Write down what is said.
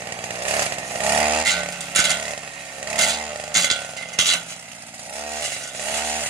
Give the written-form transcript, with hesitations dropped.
(no speech)